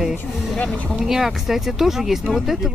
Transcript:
У меня, кстати, тоже есть, но вот это.